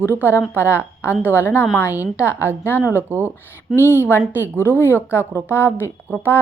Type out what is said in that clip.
గురుపరంపర. అందువలన మా ఇంట అజ్ఞానులకు మీ వంటి గురువు యొక్క కృపా.